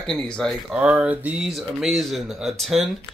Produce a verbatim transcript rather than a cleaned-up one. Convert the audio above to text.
These, like, are these amazing? A ten?